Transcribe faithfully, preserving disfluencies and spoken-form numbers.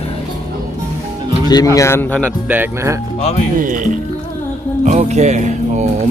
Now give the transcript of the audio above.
ทีมงานถนัดแดกนะฮะ นี่ โอเค โอ้